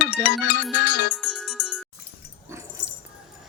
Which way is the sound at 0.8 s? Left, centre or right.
Left.